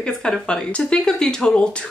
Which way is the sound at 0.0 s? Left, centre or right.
Centre.